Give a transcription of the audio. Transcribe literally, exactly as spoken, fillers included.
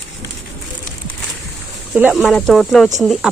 ఇలా మన తోటలో వచ్చింది.